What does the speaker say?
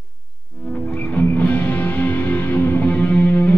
(no speech)